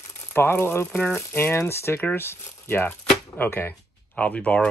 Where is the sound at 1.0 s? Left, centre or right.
Left.